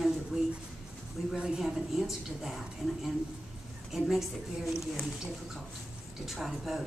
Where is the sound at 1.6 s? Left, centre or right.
Centre.